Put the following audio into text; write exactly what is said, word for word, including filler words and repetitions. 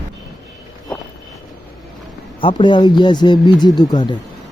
આપણે આવી ગયા છે બીજી દુકાને.